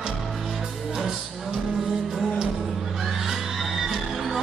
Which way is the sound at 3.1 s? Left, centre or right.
Centre.